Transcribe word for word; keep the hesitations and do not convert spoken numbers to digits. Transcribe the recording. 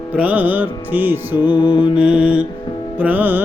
ಪ್ರಾರ್ಥಿಸೋಣ. ಪ್ರಾ.